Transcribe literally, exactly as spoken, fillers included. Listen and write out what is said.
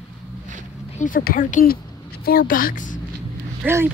Pay for parking four bucks? Really?